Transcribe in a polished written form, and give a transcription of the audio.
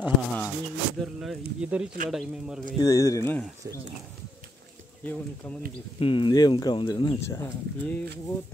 हाँ। ये इधर ही लड़ाई में मर गए। इधर ही ना? अच्छा। ये उनका मंदिर। ये उनका मंदिर है ना? अच्छा। हाँ, ये वो।